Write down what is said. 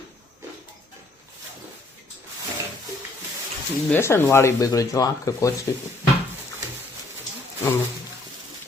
બેસન વાળી બગડે જો આંખે કોચી. આમ.